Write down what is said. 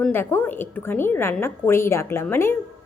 দেখো একটুখানি রান্না করেই রাখলাম, মানে।